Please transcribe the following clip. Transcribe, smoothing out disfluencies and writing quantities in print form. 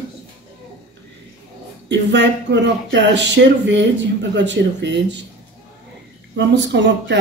E vai colocar cheiro verde, um pacote de cheiro verde. Vamos colocar